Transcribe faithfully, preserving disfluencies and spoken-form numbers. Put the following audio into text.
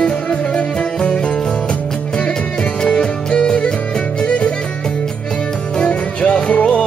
Κι.